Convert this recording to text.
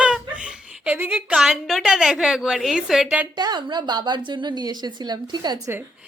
এদিকে কাণ্ডটা দেখো একবার। এই সোয়েটারটা আমরা বাবার জন্য নিয়ে এসেছিলাম, ঠিক আছে?